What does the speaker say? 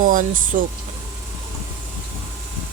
Soup.